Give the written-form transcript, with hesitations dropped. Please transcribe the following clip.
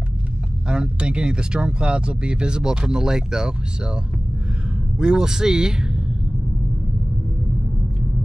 I don't think any of the storm clouds will be visible from the lake though, so we will see.